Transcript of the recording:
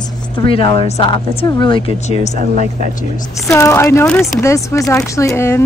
$3 off. It's a really good juice. I like that juice. So I noticed this was actually in.